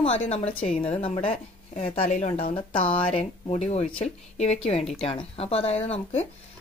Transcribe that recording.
ആദ്യം നമ്മൾ ചെയ്യുന്നത് നമ്മുടെ തലയിലുണ്ടാവുന്ന താരൻ, മുടി കൊഴിച്ചിൽ ഇവയ്ക്ക് വേണ്ടിയിട്ടാണ്. അപ്പോൾ അതായത് നമുക്ക്